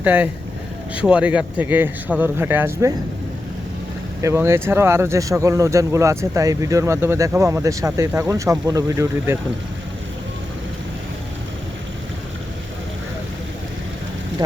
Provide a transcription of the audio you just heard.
সোয়ারিঘাট থেকে সদরঘাটে আসবে এবং এছাড়াও আরও যে সকল নৌযানগুলো আছে তাই ভিডিওর মাধ্যমে দেখাবো। আমাদের সাথেই থাকুন, সম্পূর্ণ ভিডিওটি দেখুন।